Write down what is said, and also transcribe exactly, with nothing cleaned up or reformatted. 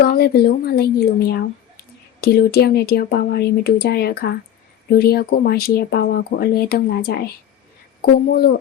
အောင်လည်းဘလို့မှလိုက်ညှိလို့မရဘူး။ဒီလိုတယောက်နဲ့တယောက်ပါဝါတွေမတူကြတဲ့အခါလူတွေကကိုယ်မှရှိတဲ့ပါဝါကိုအလွဲသုံးလာကြတယ်။ကိုမို့လို့။